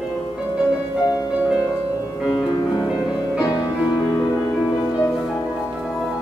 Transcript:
(no speech)